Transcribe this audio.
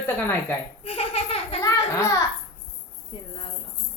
का नाही काय? लागलं. ते लागलं.